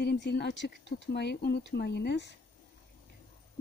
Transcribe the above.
Bildirim zilini açık tutmayı unutmayınız.